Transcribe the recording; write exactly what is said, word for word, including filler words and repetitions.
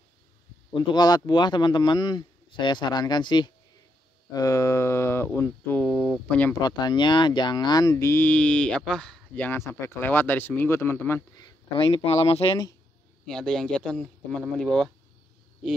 Untuk lalat buah teman-teman, saya sarankan sih eh, untuk penyemprotannya jangan di apa, jangan sampai kelewat dari seminggu teman-teman. Karena ini pengalaman saya nih. Ini ada yang jatuh nih teman-teman di bawah.